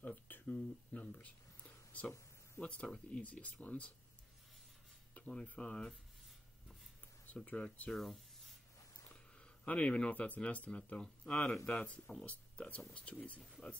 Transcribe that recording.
of two numbers. So let's start with the easiest ones. 25 subtract 0. I don't even know if that's an estimate though. That's almost too easy. Let's